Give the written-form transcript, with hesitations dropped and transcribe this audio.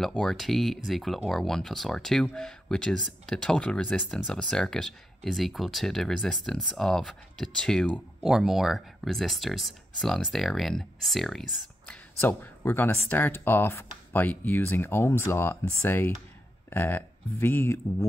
RT is equal to R1 plus R2, which is the total resistance of a circuit is equal to the resistance of the two or more resistors, so long as they are in series. So we're going to start off by using Ohm's law and say V1